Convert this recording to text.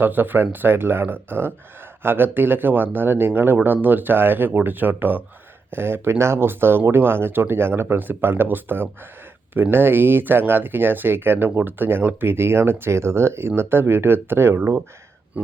Front സൈഡിലാണ്. അഗത്തിയിലൊക്കെ വന്നാൽ നിങ്ങൾ ഇവിടെ വന്ന് ഒരു ചായയൊക്കെ കുടിച്ചോട്ടോ. പിന്നെ ആ പുസ്തകം കൂടി വാങ്ങിച്ചോട്ട്, ഞങ്ങളുടെ പ്രിൻസിപ്പാളിന്റെ പുസ്തകം. പിന്നെ ഈ ചങ്ങാതിക്ക് ഞാൻ ഷേക്ക് ഹാൻഡും കൊടുത്ത് ഞങ്ങൾ പിരിയുകയാണ് ചെയ്തത്. ഇന്നത്തെ വീഡിയോ ഇത്രയേ ഉള്ളൂ.